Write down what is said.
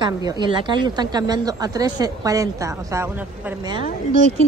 Cambio. Y en la calle lo están cambiando a 13.40. O sea, una enfermedad lo distinto.